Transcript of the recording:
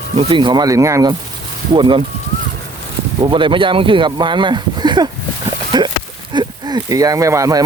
หนูซิ่งเขามาเล่นงานก่อน กวนก่อน โอ้ บ่ได้มายามกลางคืนครับ บ่หันมา อีกอย่างแม่บ้านมา